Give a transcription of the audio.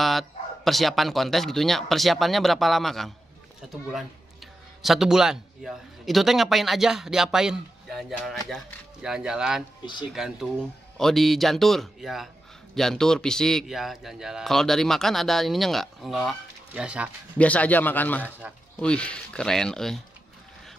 Persiapan kontes gitunya, persiapannya berapa lama, Kang? 1 bulan. 1 bulan? Iya. Itu teh ngapain aja, diapain? Jalan-jalan aja, jalan-jalan, fisik gantung. Oh, di jantur? Iya. Jantur, fisik. Iya, jalan-jalan. Kalau dari makan ada ininya nggak? Enggak, biasa. Biasa aja makan mah. Biasa. Wih, keren euy.